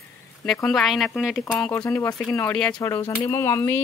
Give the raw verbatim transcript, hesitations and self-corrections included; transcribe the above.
ଦେଖନ୍ତୁ, ଆଈ ନାତୁଣୀ ଏଠି କ'ଣ କରୁଛନ୍ତି, ବସିକି ନଡ଼ିଆ ଛଡ଼ଉଛନ୍ତି। ମୋ ମମି।